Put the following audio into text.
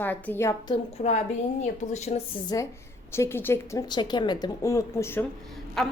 Yaptığım kurabiyenin yapılışını size çekecektim, çekemedim, unutmuşum. Ama